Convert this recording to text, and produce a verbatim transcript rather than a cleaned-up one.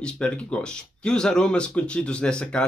Espero que goste. Que os aromas contidos nessa caixa